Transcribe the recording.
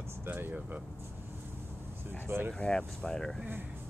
That you have a That's a crab spider.